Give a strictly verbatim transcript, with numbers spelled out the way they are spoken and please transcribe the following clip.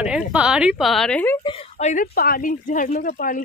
पहाड़ ही पहाड़ है और इधर पानी, झरनों का पानी।